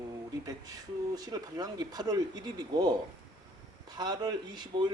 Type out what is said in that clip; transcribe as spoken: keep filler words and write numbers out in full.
우리 배추 씨를 파종한 게 팔월 일일이고 팔월 이십오일.